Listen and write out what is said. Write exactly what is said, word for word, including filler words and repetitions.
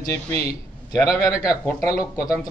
చెప్పి తెర వెనక కుట్రలు కుతంత్రాలు.